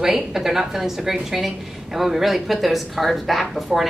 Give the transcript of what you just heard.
Weight, but they're not feeling so great in training. And when we really put those carbs back before and